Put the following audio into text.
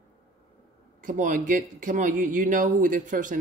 Come on, come on. You know who this person